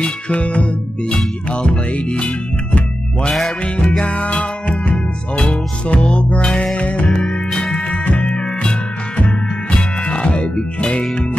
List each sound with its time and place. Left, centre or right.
0.0 s music: left
1.9 s music: left
3.3 s music: centre
3.6 s music: left
7.1 s music: centre
7.9 s music: left